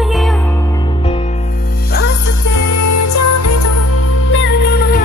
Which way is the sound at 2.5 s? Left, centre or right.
Left.